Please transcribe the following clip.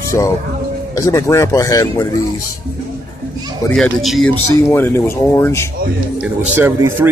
So I said my grandpa had one of these, but he had the GMC one, and it was orange, and it was 73.